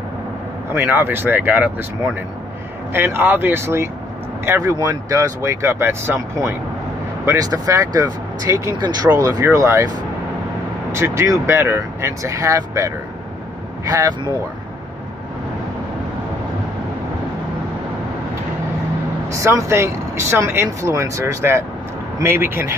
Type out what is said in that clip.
I mean, obviously I got up this morning, and obviously everyone does wake up at some point, but it's the fact of taking control of your life to do better and to have better, have more. Some influencers that maybe can